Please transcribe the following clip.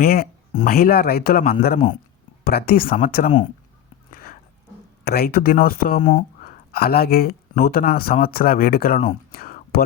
మహిళా రైతులమందరము ప్రతి సంవత్సరము రైతు దినోత్సవము అలాగే నూతన సంవత్సర వేడుకలను.